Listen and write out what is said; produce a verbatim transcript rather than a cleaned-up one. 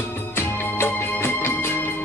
(no speech)